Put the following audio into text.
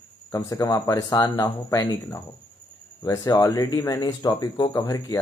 कम से कम आप परेशान ना हो, पैनिक ना हो। वैसे ऑलरेडी मैंने इस टॉपिक को कवर किया।